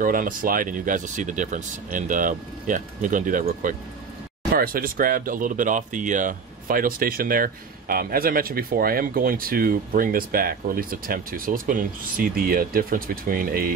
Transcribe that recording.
Throw it on a slide and you guys will see the difference. And yeah, let me go and do that real quick. All right, so I just grabbed a little bit off the PhytoStation there. As I mentioned before, I am going to bring this back, or at least attempt to. So let's go ahead and see the difference between a